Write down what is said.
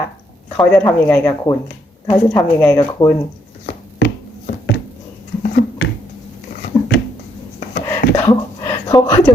เขาจะทำยังไงกับคุณ เขาจะทำยังไงกับคุณ เขาก็จะ